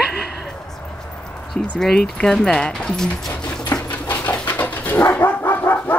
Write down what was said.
She's ready to come back.